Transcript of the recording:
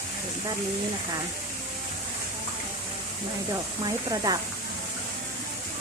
ส่วนด้านนี้นะคะ ไม้ดอกไม้ประดับ